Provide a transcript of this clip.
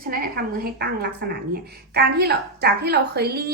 ฉะนั้นเนี่ยทำมือให้ตั้งลักษณะนี้การที่เราจากที่เราเคยรี